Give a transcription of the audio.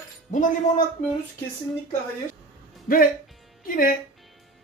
Buna limon atmıyoruz. Kesinlikle hayır. Ve yine